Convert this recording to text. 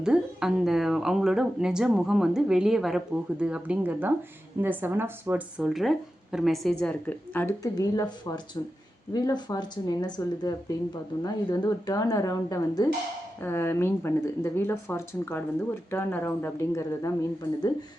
அந்த அவங்களோட நிஜ முகம் வந்து வெளியே வரப்போகுது அப்படிங்கிறது தான் இந்த seven of swords சொல்கிற ஒரு மெசேஜாக இருக்குது. அடுத்து wheel of fortune. Wheel of fortune என்ன சொல்லுது அப்படின்னு பார்த்தோம்னா, இது வந்து ஒரு டேர்ன் அரவுண்டை வந்து மீன் பண்ணுது. இந்த wheel of fortune card வந்து ஒரு டேர்ன் அரவுண்ட் அப்படிங்கிறத தான் மீன் பண்ணுது.